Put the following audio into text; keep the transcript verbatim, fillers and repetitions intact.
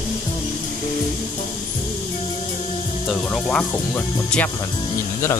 Từ của nó quá khủng rồi, con chép mà nhìn nó rất là.